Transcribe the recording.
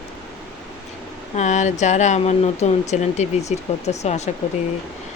আর যারা আমার নতুন চ্যানেলটি ভিজিট করতেছো, আশা করি।